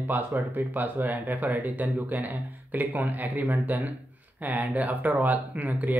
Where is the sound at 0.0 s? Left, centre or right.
Right.